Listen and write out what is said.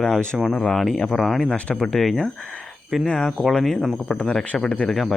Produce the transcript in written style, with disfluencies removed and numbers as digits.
ആവശ്യമാണ് റാണി. അപ്പോൾ റാണി നഷ്ടപ്പെട്ട് കഴിഞ്ഞാൽ പിന്നെ ആ കോളനി നമുക്ക് പെട്ടെന്ന് രക്ഷപ്പെടുത്തിയെടുക്കാൻ.